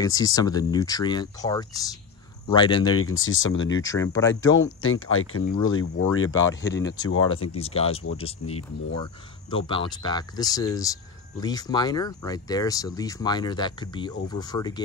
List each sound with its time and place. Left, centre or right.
0.0 s speech: centre
2.9 s speech: left
3.8 s speech: centre
4.4 s speech: left
6.4 s speech: centre